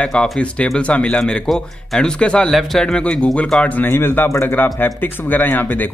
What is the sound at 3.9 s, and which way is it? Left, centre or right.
Speech, left.